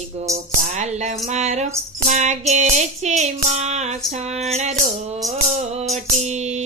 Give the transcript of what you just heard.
ગોપાલ મારો માગે છે માખણ રોટી.